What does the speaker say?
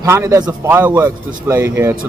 Apparently there's a fireworks display here.